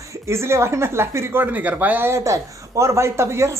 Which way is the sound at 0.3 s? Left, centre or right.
Right.